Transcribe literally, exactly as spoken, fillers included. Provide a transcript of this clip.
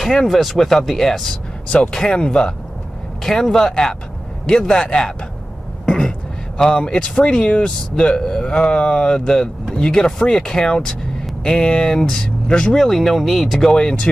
Canvas without the S. So Canva. Canva app. Get that app. um, it's free to use. The, uh, the you get a free account, and there's really no need to go into